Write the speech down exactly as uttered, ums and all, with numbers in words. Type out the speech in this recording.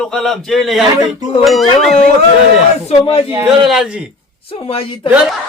કલમ ચેવી નહીં આવતી. તું વળી ચાલો ઓ, સોમાજી. લ્યો લાલજી. સોમાજી. લ્યો.